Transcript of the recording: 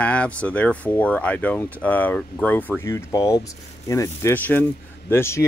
Have, so therefore I don't grow for huge bulbs. In addition, this year